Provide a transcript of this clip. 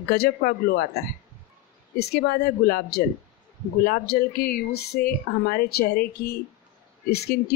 गजब का ग्लो आता है। इसके बाद है गुलाब जल। गुलाब जल के यूज़ से हमारे चेहरे की स्किन की।